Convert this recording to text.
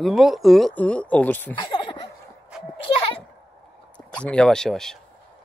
Bu ı ı olursun. Kızım yavaş yavaş.